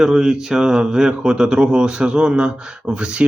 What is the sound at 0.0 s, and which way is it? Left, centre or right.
Speech, centre.